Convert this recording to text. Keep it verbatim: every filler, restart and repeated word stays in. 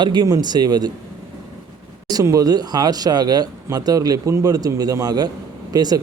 Argument செய்வது. பேசும்போது ஹார்ஷாக, மற்றவர்களை புண்படுத்தும் விதமாக பேச.